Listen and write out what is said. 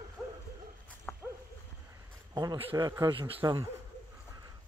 Ono što ja kažem stalno,